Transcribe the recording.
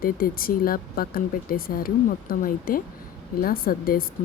తెచ్చి ఇలా పక్కన పెట్టేశారు. మొత్తం అయితే ఇలా సర్దేసుకున్నారు.